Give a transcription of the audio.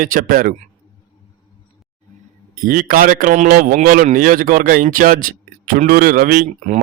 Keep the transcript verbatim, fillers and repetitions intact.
చెప్పారు. ఈ కార్యక్రమంలో ఒంగోలు నియోజకవర్గ ఇన్ఛార్జ్ చుండూరి రవి.